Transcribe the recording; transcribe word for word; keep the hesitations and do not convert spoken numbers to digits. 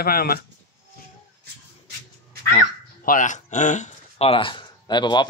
饭了吗？啊，好了，嗯，好了，来，宝宝。